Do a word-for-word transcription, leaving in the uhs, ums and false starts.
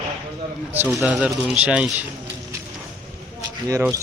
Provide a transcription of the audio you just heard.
चौदा हजार दोनशे ऐंशी. वेअरहाऊस.